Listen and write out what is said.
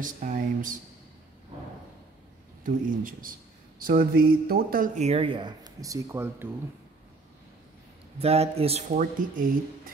Times 2 inches. So the total area is equal to, that is 48.